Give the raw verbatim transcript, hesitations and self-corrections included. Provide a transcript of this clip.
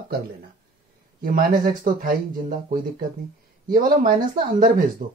कर लेना। ये माइनस एक्स तो था ही जिंदा, कोई दिक्कत नहीं। ये वाला माइनस ना अंदर भेज दो।